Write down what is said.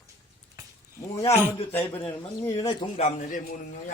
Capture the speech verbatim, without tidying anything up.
หมูย่ามันอยู่ไสไปเนี่ยมันมีอยู่ในถุงดำนี่เด้หมูหนึงย